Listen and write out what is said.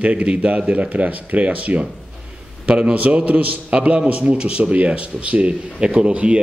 Integridad de la creación. Para nosotros hablamos mucho sobre esto, si ecología.